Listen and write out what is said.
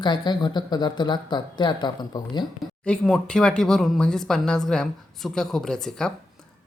काय काय घटक पदार्थ लागतात ते आता आपण पाहूया. एक मोठी वाटी भरून म्हणजेच 50 ग्रॅम सुक्या खोबऱ्याचे काप.